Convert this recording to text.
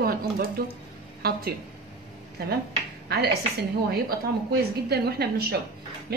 وهنقوم برده حاطينه، تمام، على أساس ان هو هيبقى طعمه كويس جدا وإحنا بنشربه.